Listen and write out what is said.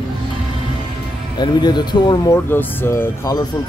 And we did a two or more those colorful.